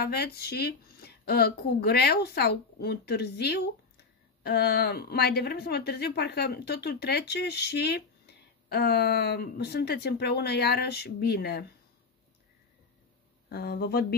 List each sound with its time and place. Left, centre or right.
0.0 s a woman's voice: left
13.5 s a woman's voice: left